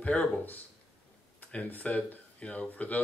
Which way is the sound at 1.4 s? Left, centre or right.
Left.